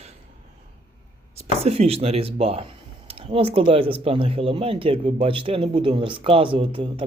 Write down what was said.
Специфічна різьба. Вона складається з певних елементів, як ви бачите, я не буду вам розказувати. Так.